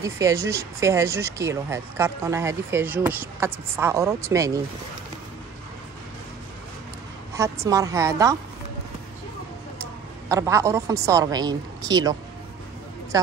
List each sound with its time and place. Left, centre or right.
0.0 s speech: centre
7.6 s speech: centre
10.2 s speech: centre